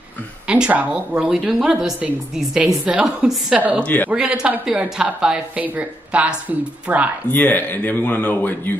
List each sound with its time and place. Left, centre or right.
0.5 s speech: centre
3.5 s speech: centre
3.8 s speech: left
4.1 s speech: centre
5.6 s speech: centre
7.2 s speech: left